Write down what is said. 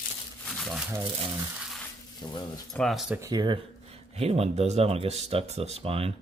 Go ahead and get rid of this plastic here. I hate it when it does that, when it gets stuck to the spine.